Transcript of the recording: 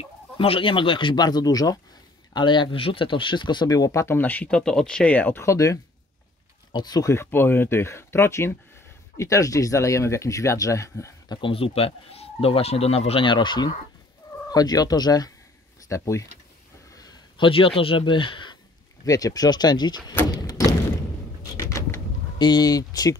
Może nie ma go jakoś bardzo dużo, ale jak wrzucę to wszystko sobie łopatą na sito, to odsieję odchody od suchych tych trocin i też gdzieś zalejemy w jakimś wiadrze taką zupę do właśnie do nawożenia roślin. Chodzi o to, że stepuj. Chodzi o to, żeby, wiecie, przyoszczędzić. I ci,